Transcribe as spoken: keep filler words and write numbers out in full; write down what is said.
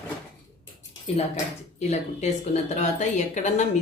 ఇలా కట్ ఇలా కుట్టేసుకున్న తర్వాత ఎక్కడన్నా.